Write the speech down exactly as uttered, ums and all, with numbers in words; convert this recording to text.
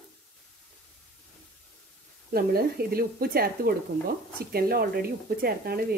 നമ്മൾ ഇതിൽ ഉപ്പ് ചേർത്ത് കൊടുക്കുമ്പോൾ ചിക്കനിൽ ഓൾറെഡി ഉപ്പ് ചേർത്താണ്.